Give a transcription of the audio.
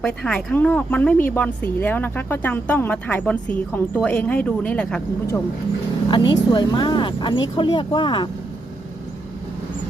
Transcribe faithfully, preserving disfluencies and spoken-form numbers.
ไปถ่ายข้างนอกมันไม่มีบอนสีแล้วนะคะ ก็จำต้องมาถ่ายบอนสีของตัวเองให้ดูนี่แหละค่ะคุณผู้ชม อันนี้สวยมาก อันนี้เขาเรียกว่า